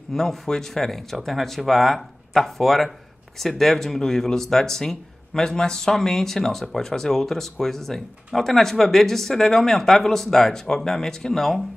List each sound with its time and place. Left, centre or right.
0.1 s speech: centre